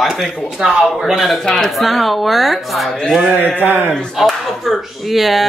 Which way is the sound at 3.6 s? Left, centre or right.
Right.